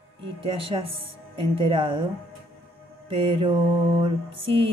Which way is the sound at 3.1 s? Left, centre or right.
Right.